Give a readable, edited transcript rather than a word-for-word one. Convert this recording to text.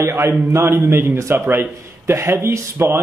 I'm not even making this up, right? The heavy spawn.